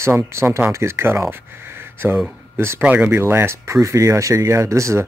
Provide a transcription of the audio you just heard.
sometimes gets cut off. So this is probably going to be the last proof video I show you guys, but this is a